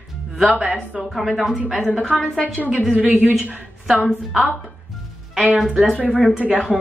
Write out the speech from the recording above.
The best. So comment down Team Ez in the comment section. Give this video a huge thumbs up. And let's wait for him to get home.